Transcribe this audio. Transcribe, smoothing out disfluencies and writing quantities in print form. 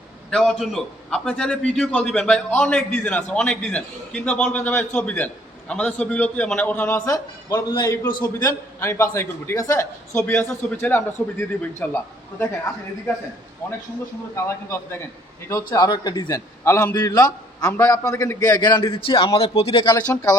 দেওয়ার জন্য। আপনি চাইলে ভিডিও কল দিবেন ভাই, অনেক ডিজাইন আছে, অনেক ডিজাইন। কিংবা বলবেন যে ভাই ছবি দেন, আমাদের ছবিগুলো মানে ওঠানো আছে, বলবেন ভাই এইগুলো ছবি দেন, আমি বাছাই করবো, ঠিক আছে? ছবি আছে, ছবি চাইলে আমরা ছবি দিয়ে দিব ইনশাল্লাহ। তো দেখেন, আসেন এদিকে আসেন, অনেক সুন্দর সুন্দর কালার কিন্তু আছে। দেখেন, এটা হচ্ছে আরো একটা ডিজাইন। আলহামদুলিল্লাহ, আমরা আপনাদেরকে গ্যারান্টি দিচ্ছি আমাদের প্রতিটা কালেকশন কালার।